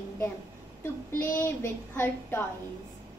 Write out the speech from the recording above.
Kingdom to play with her toys.